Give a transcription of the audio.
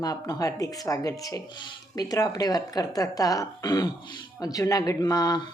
આપનું હાર્દિક સ્વાગત છે. મિત્રો, આપણે વાત કરતા હતા જુનાગઢમાં.